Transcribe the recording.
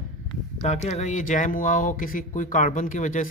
ताकि अगर ये जैम हुआ हो किसी कोई कार्बन की वजह से।